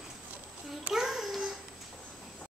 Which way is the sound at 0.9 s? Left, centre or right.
Centre.